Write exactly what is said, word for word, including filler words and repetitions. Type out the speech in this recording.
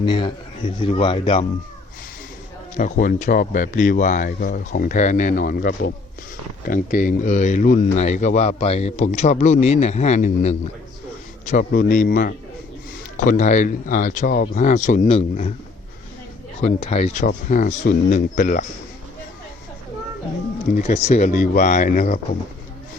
เนี่ยรีวายดำ ถ้าคนชอบแบบรีวายก็ของแท้แน่นอนครับผม กางเกงเอยรุ่นไหนก็ว่าไป ผมชอบรุ่นนี้เนี่ยห้าหนึ่งหนึ่งชอบรุ่นนี้มาก คนไทยอาชอบห้าศูนย์หนึ่งนะ คนไทยชอบห้าศูนย์หนึ่งเป็นหลัก นี่ก็เสื้อรีวายนะครับผม